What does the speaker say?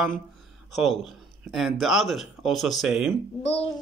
One hole, and the other also same.